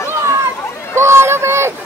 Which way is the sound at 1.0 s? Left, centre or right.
Right.